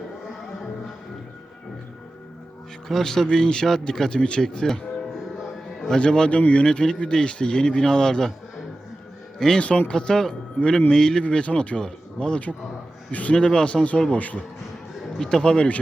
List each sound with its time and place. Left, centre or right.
2.9 s speech: centre
5.8 s speech: centre
9.6 s speech: left
13.1 s a man's voice: left
13.3 s speech: centre
14.1 s speech: left
15.2 s speech: centre